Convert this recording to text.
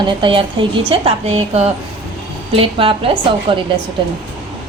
અને તૈયાર થઈ ગઈ છે. તો આપણે એક પ્લેટમાં આપણે સર્વ કરી લેશું તેને.